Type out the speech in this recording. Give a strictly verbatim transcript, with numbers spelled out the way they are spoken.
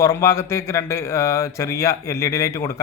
പുറം ഭാഗത്തേക്ക് രണ്ട് ആ, ചെറിയ L E D light കൊടുക്കാൻ.